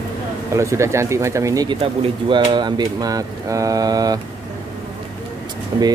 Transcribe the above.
Kalau sudah cantik macam ini kita boleh jual, ambil.